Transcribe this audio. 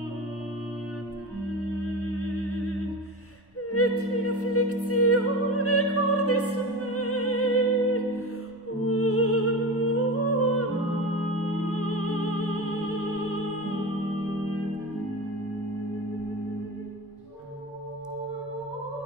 Et in afflictione cordis mei.